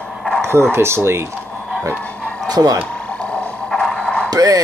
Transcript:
Purposely. Right. Come on. Bam!